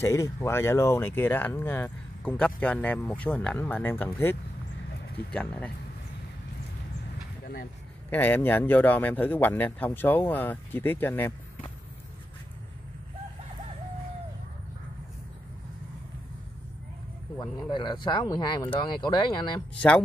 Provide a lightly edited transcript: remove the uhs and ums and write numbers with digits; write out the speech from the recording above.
Sĩ đi qua Zalo này kia đó, ảnh cung cấp cho anh em một số hình ảnh mà anh em cần thiết. Chỉ cạnh ở đây. Anh em. Cái này em nhờ anh vô đo em thử cái hoành nè, thông số chi tiết cho anh em. Cái hoành ở đây là 62, mình đo ngay cổ đế nha anh em.